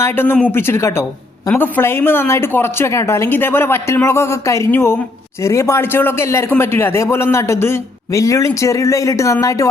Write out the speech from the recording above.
നന്നായിട്ടൊന്ന് മൂപ്പിച്ചെടുക്കാം കേട്ടോ. നമുക്ക് ഫ്ലെയിം നന്നായിട്ട് കുറച്ച് വെക്കണം കേട്ടോ, അല്ലെങ്കിൽ ഇതേപോലെ വറ്റൽമുളകൊക്കെ കരിഞ്ഞു പോകും. ചെറിയ പാളിച്ചകളൊക്കെ എല്ലാവർക്കും പറ്റില്ല. അതേപോലെ ഒന്നാട്ടോ ഇത്. വെല്ലുള്ളിയും ചെറിയുള്ളി അതിലിട്ട് നന്നായിട്ട്.